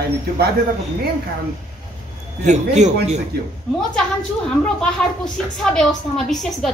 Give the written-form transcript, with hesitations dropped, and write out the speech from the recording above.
त्यो बाध्यताको मेन कारण, main point चाहिँ के हो? म चाहन्छु हाम्रो पहाडको शिक्षा व्यवस्थामा विशेष गरी।